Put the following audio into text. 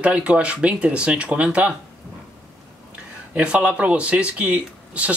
Detalhe que eu acho bem interessante comentar é falar para vocês que vocês